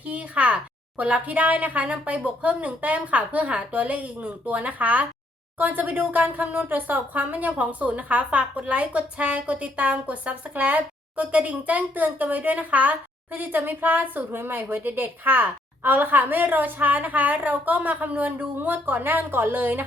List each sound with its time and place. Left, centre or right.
0.0 s speech: right